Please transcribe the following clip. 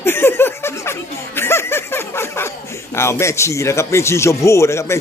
อ้าวแม่ชีนะครับแม่ชีชมพู่นะครับแม่